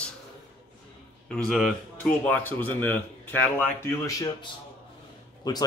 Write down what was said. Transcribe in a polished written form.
It was a toolbox that was in the Cadillac dealerships. Looks like.